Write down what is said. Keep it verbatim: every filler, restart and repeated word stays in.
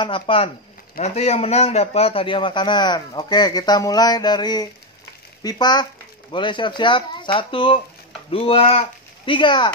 Apan. Nanti yang menang dapat hadiah makanan. Oke, kita mulai dari Pipa. Boleh siap-siap. Satu, dua, tiga.